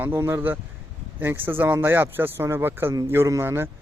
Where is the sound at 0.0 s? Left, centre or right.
Right.